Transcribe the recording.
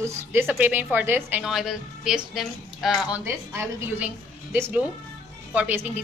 Use this spray paint for this, and now I will paste them on this. I will be using this glue for pasting these.